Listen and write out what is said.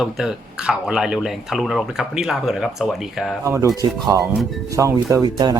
วิกเตอร์ข่าวออนไลน์เร็วแรงทะลุนรกนะครับวันนี้ลาไปก่อนนะครับ สวัสดีครับ เข้ามาดูคลิปของช่อง Victor Victor นะ